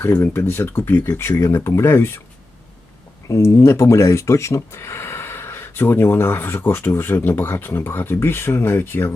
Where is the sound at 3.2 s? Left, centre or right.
Left.